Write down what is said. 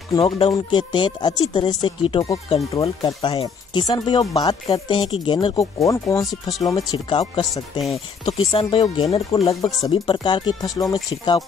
Knockdown के तहत अच्छी तरह से कीटों को कंट्रोल करता है। किसान भाइयों, बात करते हैं कि गेनर को कौन कौन सी फसलों में छिड़काव कर सकते हैं। तो किसान भाइयों, गेनर को लगभग सभी प्रकार की फसलों में छिड़काव